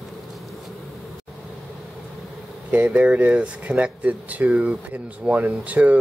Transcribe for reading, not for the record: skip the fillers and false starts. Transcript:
Okay, there it is, connected to pins 1 and 2.